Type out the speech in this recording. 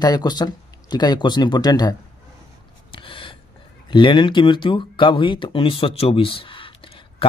था ये क्वेश्चन, ठीक है, ये क्वेश्चन इंपॉर्टेंट है। लेनिन की मृत्यु कब हुई? तो 1924।